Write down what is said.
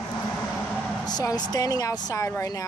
So I'm standing outside right now.